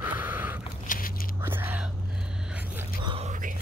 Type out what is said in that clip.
What the hell? Okay.